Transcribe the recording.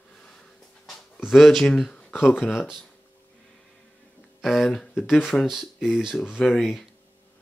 Virgin coconut, and the difference is very